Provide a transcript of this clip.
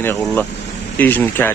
Wellah. Ijj n.